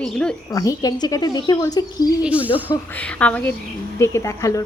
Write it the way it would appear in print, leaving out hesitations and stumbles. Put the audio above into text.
এগুলো অনেক এক জায়গাতে দেখে বলছে কি এগুলো, আমাকে ডেকে দেখালো।